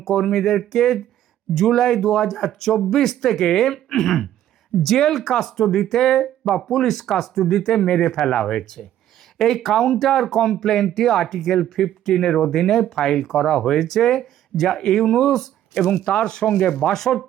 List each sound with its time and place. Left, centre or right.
0.0 s speech: centre
7.9 s speech: left
9.6 s speech: centre
15.7 s speech: left
16.9 s speech: centre